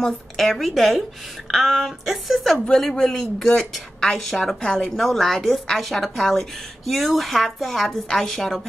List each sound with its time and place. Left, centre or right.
0.0 s a woman's voice: centre
2.8 s speech: centre
4.6 s speech: centre
4.9 s a woman's voice: centre